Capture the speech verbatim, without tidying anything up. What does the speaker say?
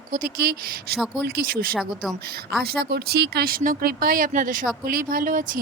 পক্ষ থেকে সকলকে সুস্বাগতম। আশা করছি কৃষ্ণ কৃপায় আপনারা সকলেই ভালো আছেন।